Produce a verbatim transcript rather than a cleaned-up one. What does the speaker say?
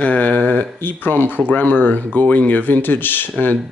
Uh, EEPROM programmer going vintage uh,